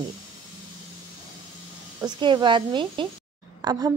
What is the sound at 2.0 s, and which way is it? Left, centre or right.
A woman's voice, centre.